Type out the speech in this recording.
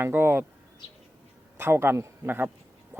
ก็ เท่ากันนะครับ